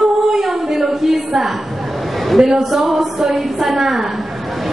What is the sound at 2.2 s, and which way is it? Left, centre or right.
A woman's voice, centre.